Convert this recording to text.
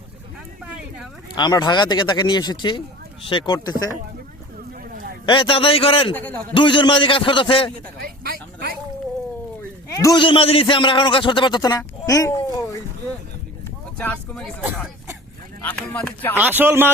আমরা ঢাকা থেকে তাকে নিয়ে এসেছি, সে করতেছে। এ তাড়াতাড়ি করেন, দুইজন মাঝি কাজ করতেছে, দুইজন মাঝি নিচে, আমরা এখনো কাজ করতে পারতেছে না। আসল।